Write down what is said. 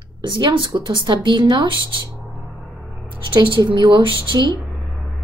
W związku to stabilność, szczęście w miłości.